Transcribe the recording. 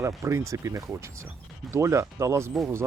Але в принципі не хочеться. Доля дала змогу.